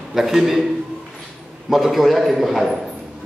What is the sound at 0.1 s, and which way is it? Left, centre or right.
Speech, centre.